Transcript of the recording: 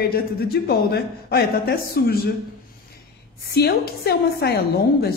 É tudo de bom, né? Olha, tá até suja. Se eu quiser uma saia longa,